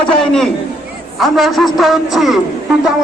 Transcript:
যায়নি, আমরা অসুস্থ হচ্ছি, কিন্তু।